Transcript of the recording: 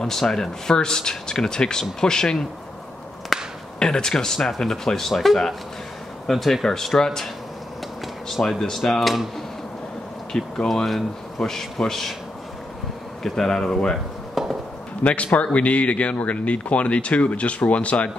One side in first. It's going to take some pushing, and it's going to snap into place like that. Then take our strut, slide this down, keep going, push, push, get that out of the way. Next part we need, again, we're going to need quantity 2, but just for one side.